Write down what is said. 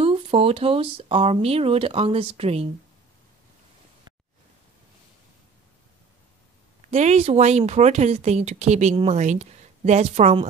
Two photos are mirrored on the screen. There is one important thing to keep in mind, that from